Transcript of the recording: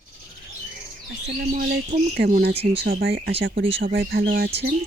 আসসালামু আলাইকুম, কেমন আছেন সবাই? আশা করি সবাই ভালো আছেন।